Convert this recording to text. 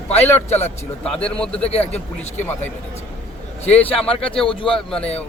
Pilot চালাচ্ছিল, তাদের মধ্যে থেকে একজন পুলিশকে মাথায় মেরেছে। সে এসে আমার কাছে অজুহাত মানে।